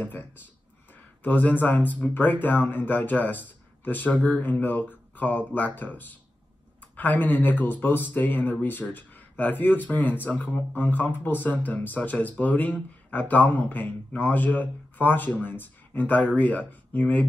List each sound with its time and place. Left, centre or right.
0.0 s speech: left
5.1 s guitar: left
5.8 s speech: left